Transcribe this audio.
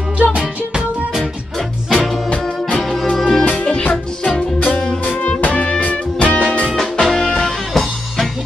Don't you know that it hurts so good? It hurts so good.